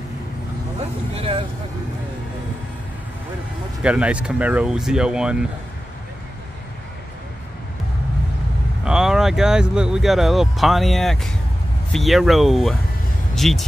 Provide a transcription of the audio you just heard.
Got a nice Camaro ZL1. All right, guys, look, we got a little Pontiac Fiero GT.